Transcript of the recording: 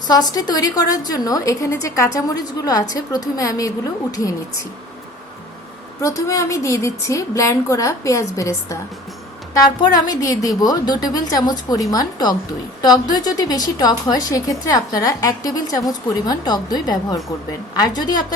সসটি তৈরি করার জন্য এখানে যে কাঁচামরিচগুলো আছে প্রথমে আমি এগুলো উঠিয়ে নিচ্ছি। প্রথমে আমি দিয়ে দিচ্ছি ব্লেন্ড করা পেঁয়াজ বেরেস্তা। তারপর আমি দিয়ে দিব 2 টেবিল চামচ পরিমাণ টক দই। টক দই যদি বেশি টক হয় সেক্ষেত্রে আপনারা 1 টেবিল চামচ পরিমাণ টক দই ব্যবহার করবেন। আর যদি আপনার